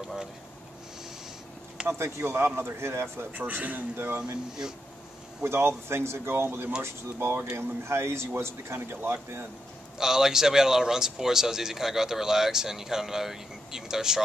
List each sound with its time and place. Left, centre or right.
1.9 s speech: right
2.3 s a man's voice: right
3.3 s a man's voice: right
3.9 s a man's voice: right
5.4 s a man's voice: right
7.5 s speech: right
9.9 s speech: centre